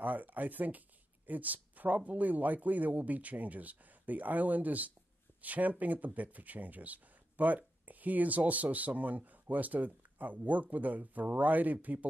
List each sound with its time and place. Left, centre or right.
0.0 s speech: right